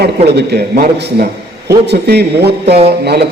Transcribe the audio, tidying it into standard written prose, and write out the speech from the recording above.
ಮಾಡ್ಕೊಳ್ಳೋದಕ್ಕೆ ಮಾರ್ಕ್ಸ್ನ. ಹೋದ್ ಸತಿ 34.